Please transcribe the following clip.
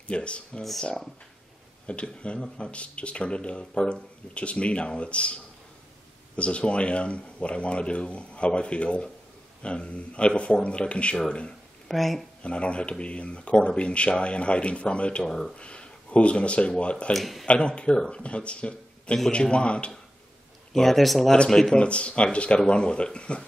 Yes. So I do, yeah, it's just turned into part of just me now. This is who I am, what I want to do, how I feel, and I have a forum that I can share it in. Right. And I don't have to be in the corner being shy and hiding from it or who's going to say what. I don't care. Think what you want. Yeah, there's a lot of people. I just got to run with it.